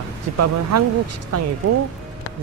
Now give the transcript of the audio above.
집밥은 한국 식당이고.